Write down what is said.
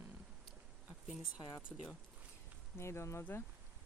Akdeniz hayatı diyor. Neydi onun adı?